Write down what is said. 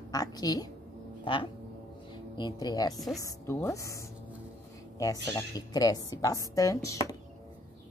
Aqui, tá? Entre essas duas. Essa daqui cresce bastante.